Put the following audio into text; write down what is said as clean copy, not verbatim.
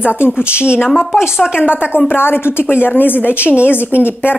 In cucina, ma poi so che andate a comprare tutti quegli arnesi dai cinesi, quindi per